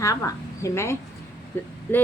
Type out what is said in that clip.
ทับอ่ะ เห็นไหม